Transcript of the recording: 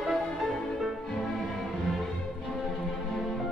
(no speech)